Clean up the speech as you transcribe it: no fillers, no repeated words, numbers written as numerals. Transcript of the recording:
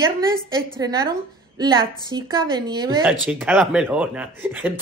Viernes estrenaron La Chica de Nieve. La chica la melona.